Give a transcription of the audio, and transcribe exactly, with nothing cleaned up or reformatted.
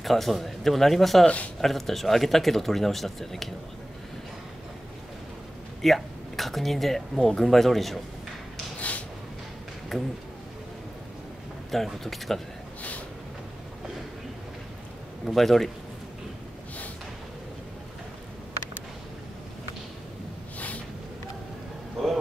か、そうだね。でも成政あれだったでしょ。上げたけど取り直しだったよね、昨日は。いや、確認でもう軍配通りにしろ。軍誰も時津風。軍配通り。